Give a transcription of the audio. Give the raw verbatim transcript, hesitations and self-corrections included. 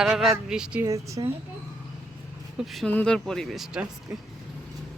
সারা রাত বৃষ্টি হয়েছে, খুব সুন্দর পরিবেশটা আজকে।